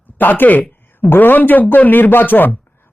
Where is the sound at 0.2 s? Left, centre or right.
Left.